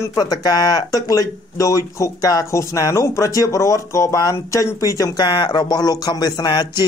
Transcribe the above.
ព្រឹត្តិការណ៍ទឹកលិចដោយការឃោសនានោះ ប្រជាពលរដ្ឋក៏បានចេញពីចំការរបស់លោកខំវាសនាជា